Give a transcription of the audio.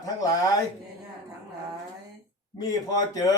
ทั้งหลาย แก่ญาติทั้งหลาย มีพอเจอ